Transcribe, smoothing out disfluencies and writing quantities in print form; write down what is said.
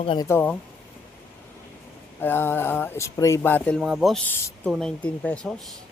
Ganito oh. Spray bottle mga boss, 219 pesos.